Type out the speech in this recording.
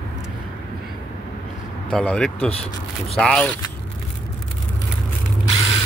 Taladritos usados.